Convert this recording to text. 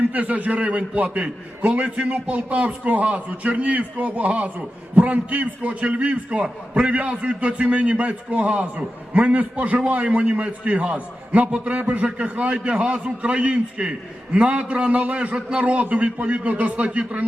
Тисяч гривень платить, коли ціну полтавського газу, чернігівського газу, франківського чи львівського прив'язують до ціни німецького газу. Ми не споживаємо німецький газ. На потреби ЖКХ йде газ український. Надра належать народу відповідно до статті 13.